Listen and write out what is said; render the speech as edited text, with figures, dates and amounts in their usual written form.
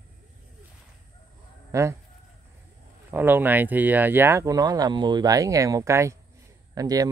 Có lô này thì giá của nó là 17.000 một cây. Anh chị em.